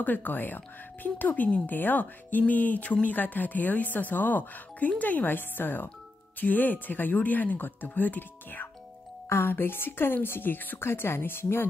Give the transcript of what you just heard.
먹을 거예요. 핀토빈인데요. 이미 조미가 다 되어 있어서 굉장히 맛있어요. 뒤에 제가 요리하는 것도 보여드릴게요. 아, 멕시칸 음식이 익숙하지 않으시면